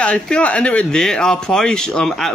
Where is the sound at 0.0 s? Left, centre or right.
Centre.